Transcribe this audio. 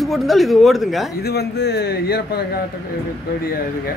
போட்டிருந்தாலும் இது ஓடுதுங்க. இது வந்து ஈரப்பதம் காட்டக்கூடிய இதுங்க.